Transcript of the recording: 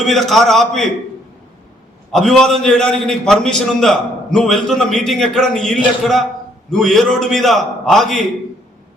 మీద కారు ఆపి అభివాదం చేయడానికి నీకు పర్మిషన్ ఉందా? నువ్వు వెళ్తున్న మీటింగ్ ఎక్కడ? నీ ఇల్లు ఎక్కడ? నువ్వు ఏ రోడ్డు మీద ఆగి?